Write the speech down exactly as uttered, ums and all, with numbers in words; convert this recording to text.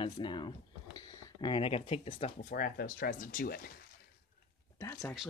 Now. All right, I gotta take this stuff before Athos tries to chew it. That's actually